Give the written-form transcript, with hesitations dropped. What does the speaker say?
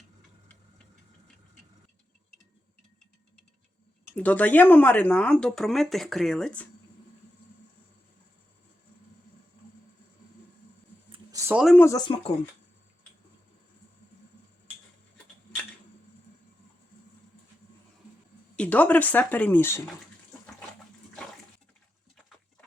Додаємо маринад до промитих крилець. Солимо за смаком. І добре все перемішуємо.